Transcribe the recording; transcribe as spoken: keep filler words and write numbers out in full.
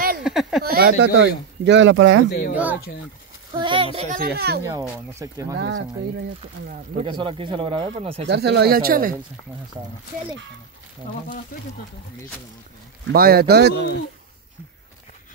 Vaya, Toto, llévela para allá. No sé si es piña o no sé qué más le echan ahí. Porque solo aquí se lo grabé, pero no sé. Dárselo ahí al Chele. No se sabe. Chele. Vaya, entonces.